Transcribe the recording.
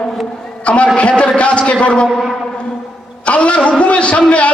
আমার ক্ষেতের কাজ কে করব? আল্লাহর হুকুমের সামনে।